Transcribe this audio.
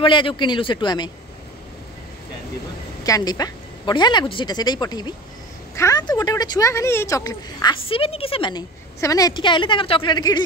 ଭଳିଆ ଯୋଉ କିଣିଲୁ ସେଠୁ ଆମେ କ୍ୟାଣ୍ଡି ପା, ବଢ଼ିଆ ଲାଗୁଛି ସେଇଟା। ସେଇଟା ହିଁ ପଠେଇବି। ଖାଆନ୍ତୁ ଗୋଟେ ଗୋଟେ ଛୁଆ ଖାଲି ଏଇ ଚକୋଲେଟ୍। ଆସିବେନି କି ସେମାନେ? ସେମାନେ ଏଠିକି ଆଇଲେ ତାଙ୍କର ଚକୋଲେଟ୍ କିଣି।